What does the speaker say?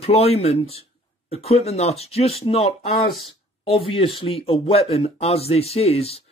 Deployment equipment that's just not as obviously a weapon as this is.